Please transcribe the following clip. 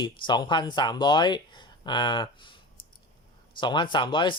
2,300